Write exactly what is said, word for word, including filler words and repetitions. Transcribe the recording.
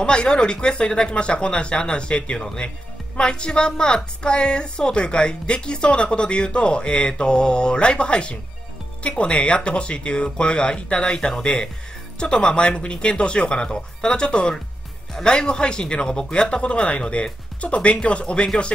まあいろいろリクエストいただきました。こんなんしてあんなんしてっていうのをね。まあ一番まあ使えそうというか、できそうなことで言うと、えっと、ライブ配信。結構ね、やってほしいっていう声がいただいたので、ちょっとまあ前向きに検討しようかなと。ただちょっと、ライブ配信っていうのが僕やったことがないので、ちょっと勉強し、お勉強して。